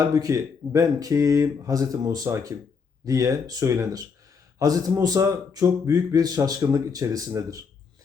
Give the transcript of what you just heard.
Halbuki ben kim, Hz. Musa kim diye söylenir. Hz. Musa çok büyük bir şaşkınlık içerisindedir.